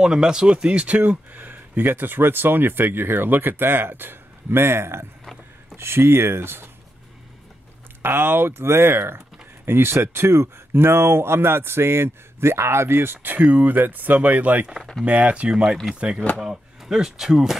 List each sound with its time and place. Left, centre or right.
0.0 s speech: centre
1.3 s speech: right
8.0 s speech: right
13.4 s speech: right
15.5 s speech: centre
16.3 s speech: centre